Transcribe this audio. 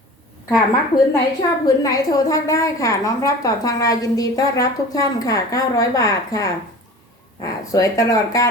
ค่ะมักผืนไหนชอบผืนไหนโทรทักได้ค่ะ น้อมรับตอบทางไลน์ยินดีต้อนรับทุกท่านค่ะ900 บาทค่ะ สวยตลอดกาล